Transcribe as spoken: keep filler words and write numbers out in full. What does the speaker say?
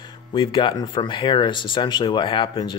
We've gotten from Harris essentially what happens.